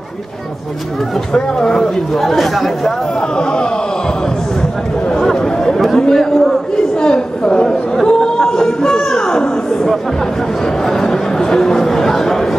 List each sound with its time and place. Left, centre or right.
1.3 s speech: centre
2.1 s speech: centre
3.2 s speech: left
5.2 s a sound: centre
5.9 s a man's voice: centre
7.0 s chatter: centre
8.1 s a sound: centre
10.9 s chatter: centre